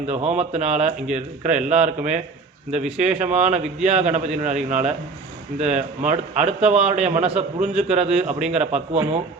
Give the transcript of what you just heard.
இந்த ஹோமத்தினால இங்கே இருக்கிற எல்லாருக்குமே இந்த விசேஷமான வித்யா கணபதியினால இந்த அடுத்தவாருடைய மனசை புரிஞ்சுக்கிறது அப்படிங்கிற பக்குவமும்.